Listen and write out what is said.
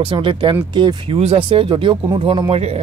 Approximately 10K views আছে, যদিও কোনো ধৰণৰ মই।